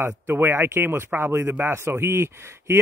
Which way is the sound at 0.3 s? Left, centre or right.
Right.